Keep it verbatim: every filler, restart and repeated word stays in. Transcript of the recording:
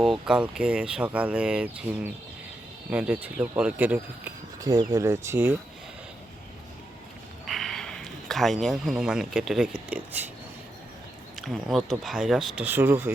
কালকে সকালে ঝিম মেরেছিল, পরে কেটে খেয়ে ফেলেছি। খাইনি এখনো, মানে কেটে রেখে দিয়েছি। মূলত ভাইরাসটা শুরু হয়ে।